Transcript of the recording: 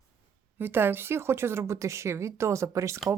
Вітаю всіх! Хочу зробити ще відео. Запорізька.